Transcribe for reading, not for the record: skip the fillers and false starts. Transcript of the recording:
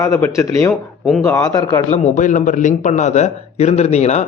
பட்சத்துலையும் உங்கள் ஆதார் கார்டில் mobile number link பண்ணாத இருந்திருந்தீங்கன்னா.